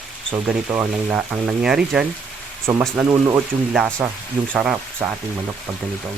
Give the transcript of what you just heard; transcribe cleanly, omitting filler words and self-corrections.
So ganito ang nangyari dyan. So mas nanunuot yung lasa, yung sarap sa ating manok pag ganito ang